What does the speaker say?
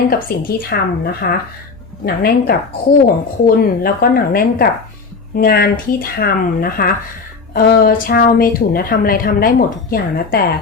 กับสิ่งที่ทำนะคะ หนักแน่นกับคู่ของคุณ แล้วก็หนักแน่นกับงานที่ทำนะคะ ชาวเมถุนนะทำอะไรทำได้หมดทุกอย่างนะแต่